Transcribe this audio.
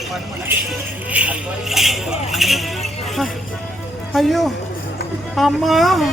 ஐயோ அம்மா.